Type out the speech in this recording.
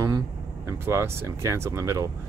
and plus and cancel in the middle.